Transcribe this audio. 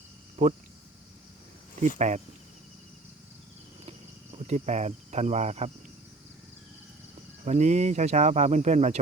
พุธ ที่ 8 พุธที่ 8 ธันวาครับ วันนี้เช้าๆพาเพื่อนๆมาช